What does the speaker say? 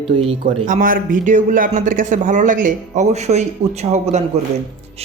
তৈরি করে। আমার ভিডিওগুলো আপনাদের কাছে ভালো লাগলে অবশ্যই উৎসাহ প্রদান করবেন।